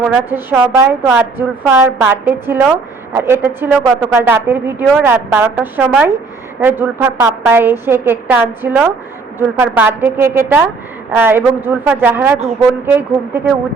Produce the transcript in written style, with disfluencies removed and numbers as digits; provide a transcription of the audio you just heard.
কেমন আছেন সবাই? তো আজ জুলফার বার্থডে ছিল, আর এটা ছিল গতকাল রাতের ভিডিও। রাত 12টার সময় জুলফার পাপ্পা এসে কেকটা আনছিল, জুলফার বার্থডে কেক এটা। এবং জুলফা জাহারা দু বোনকেই ঘুম থেকে।